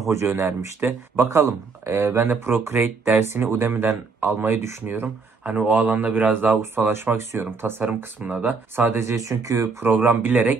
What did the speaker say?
Hoca önermişti. Bakalım, ben de Procreate dersini Udemy'den almayı düşünüyorum. Hani o alanda biraz daha ustalaşmak istiyorum tasarım kısmında da. Sadece çünkü program bilerek.